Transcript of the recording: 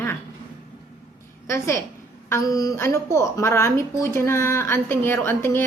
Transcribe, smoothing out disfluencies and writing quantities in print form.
Kasi, ang ano po, marami po dyan na antingero-antingero.